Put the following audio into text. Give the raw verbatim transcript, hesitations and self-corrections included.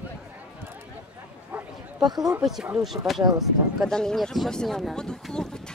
Похлопайте Плюше, пожалуйста, когда нет, сейчас не она. Буду хлопать.